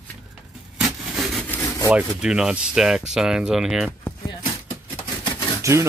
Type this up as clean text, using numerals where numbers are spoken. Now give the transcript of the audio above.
I like the do not stack signs on here. Yeah. Do